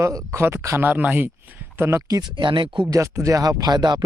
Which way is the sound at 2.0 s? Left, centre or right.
Right.